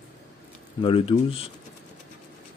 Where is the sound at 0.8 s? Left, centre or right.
Left.